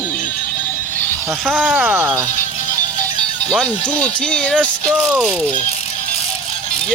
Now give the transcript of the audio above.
ฮ่าฮ่า One, two, three, let's go.